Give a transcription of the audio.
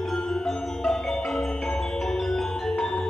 (no speech)